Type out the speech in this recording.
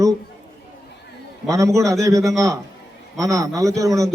మనం కూడా అదే విధంగా మన నల్లచెరువు.